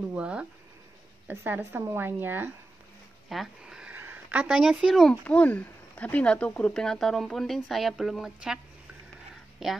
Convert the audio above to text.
2, besar semuanya ya. Katanya sih rumpun, tapi nggak tahu grouping atau rumpun ding, saya belum ngecek ya.